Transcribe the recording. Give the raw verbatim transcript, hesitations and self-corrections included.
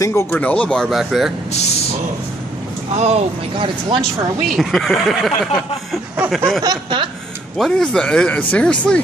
Single granola bar back there. Oh my God, it's lunch for a week. What is that? Uh, seriously?